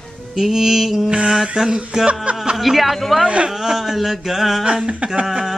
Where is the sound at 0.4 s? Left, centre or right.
Centre.